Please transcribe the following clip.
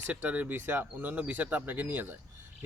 সেক্টরের ভিসা, অন্যান্য ভিসাতে আপনাকে নিয়ে যায়।